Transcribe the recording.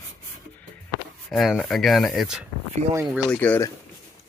And again, it's feeling really good.